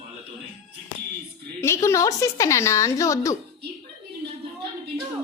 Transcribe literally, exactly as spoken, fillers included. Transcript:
నీకు నోట్స్ ఇస్తానా? అందులో వద్దు.